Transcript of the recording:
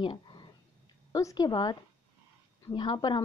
है। उसके बाद यहाँ पर हम।